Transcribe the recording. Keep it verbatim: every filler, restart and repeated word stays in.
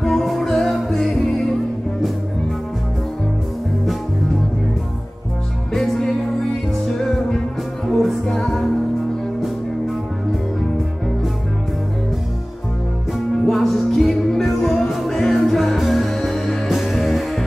Wanna be. She makes me reach up for the sky while she's keeping me warm and dry.